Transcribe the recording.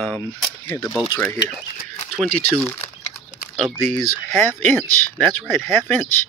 Here are the bolts right here. 22 of these half inch. That's right, half inch.